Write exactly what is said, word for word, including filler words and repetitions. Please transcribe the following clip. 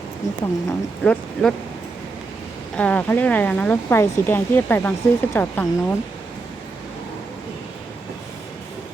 นี่ฝั่งโน้นรถรถ เอ่อเขาเรียกอะไรนะรถไฟสีแดงที่จะไปบางซื่อก็จอดฝั่งโน้น